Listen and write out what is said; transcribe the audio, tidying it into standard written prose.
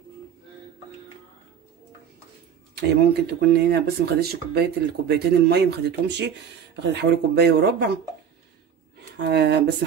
هي ممكن تكون هنا بس ما خدتش كوباية، الكوبايتين المية ما خدتهمش، اخدت حوالي كوباية وربع بس.